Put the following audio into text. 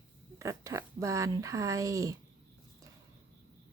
รัฐบาลไทย